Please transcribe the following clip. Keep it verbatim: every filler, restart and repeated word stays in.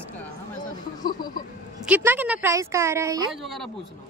हम ऐसा नहीं करते। कितना कितना प्राइस का आ रहा है ये? प्राइस वगैरह पूछ लो।